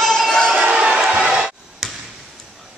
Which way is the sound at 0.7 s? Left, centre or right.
Centre.